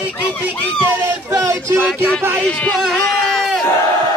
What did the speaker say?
Que interessante o que vai escorrer.